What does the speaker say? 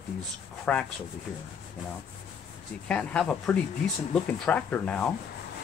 These cracks over here, you know. So you can't have a pretty decent looking tractor now.